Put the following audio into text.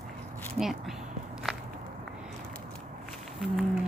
เนี่ย